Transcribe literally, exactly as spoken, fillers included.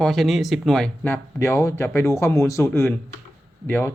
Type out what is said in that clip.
พอแค่นี้ สิบ หน่วยนะครับ เดี๋ยวจะไปดูข้อมูลสูตรอื่น เดี๋ยว